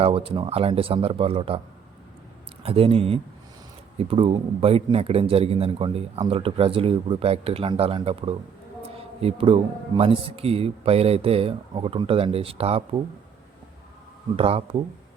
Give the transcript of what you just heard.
రావచ్చును అలాంటి సందర్భాల్లోట. అదేని ఇప్పుడు బయటని ఎక్కడైనా జరిగిందనుకోండి, అందరూ ప్రజలు ఇప్పుడు ఫ్యాక్టరీలు అంటే అలాంటప్పుడు ఇప్పుడు మనిషికి పైరైతే ఒకటి ఉంటుందండి, స్టాపు, డ్రాపు.